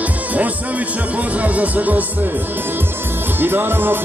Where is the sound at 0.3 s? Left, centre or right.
Right.